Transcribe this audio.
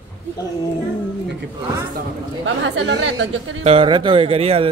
Es que por eso estaba. Vamos a hacer los retos. Yo quería Los retos que quería.